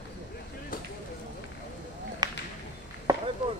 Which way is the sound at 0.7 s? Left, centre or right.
Left.